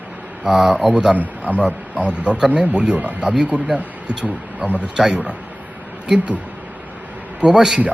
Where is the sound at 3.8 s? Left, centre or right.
Right.